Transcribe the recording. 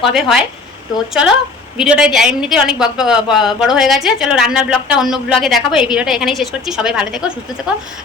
কবে হয়। তো চলো, ভিডিওটা এমনিতেই অনেক বড় হয়ে গেছে, চলো রান্নার ব্লগটা অন্য ব্লগে দেখাবো। এই ভিডিওটা এখানেই শেষ করছি। সবাই ভালো থেকো, সুস্থ থেকো।